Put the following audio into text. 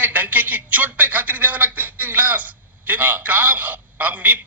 डंके की चोट पे खात्री द्यावी लागते विलास. ते मी का मी.